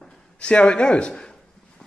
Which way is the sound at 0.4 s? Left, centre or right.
Centre.